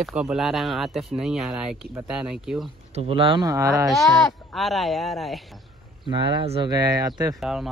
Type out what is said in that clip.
को बुला रहा हूँ, आतिफ नहीं आ रहा है, बता नहीं क्यों। तो बुलाओ ना, आ रहा है शायद। आ रहा है, आ रहा है। नाराज हो गया है आतिफ।